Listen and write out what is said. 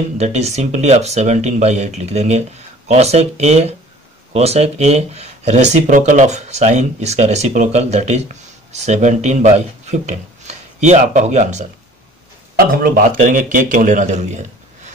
That is simply आप 17/8 लिख देंगे। Cosec A reciprocal of sine, इसका reciprocal that is 17/15। ये आपका हो गया आंसर। अब हम लोग बात करेंगे के क्यों लेना जरूरी है।